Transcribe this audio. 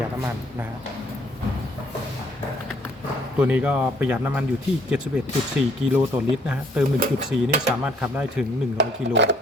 หยัดน้ำมันนะฮะ ตัวนี้ก็ประหยัดน้ำมันอยู่ที่ 71.4 กิโลต่อลิตรนะฮะ เติม 1.4 นี่สามารถขับได้ถึง 100 กิโล